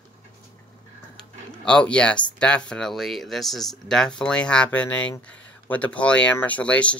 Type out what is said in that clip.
Oh, yes, definitely. This is definitely happening with the polyamorous relationship.